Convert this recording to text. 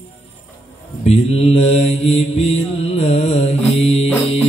Billahi billahi.